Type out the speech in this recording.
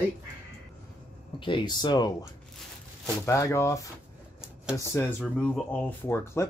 Okay, so pull the bag off. This says remove all four clips.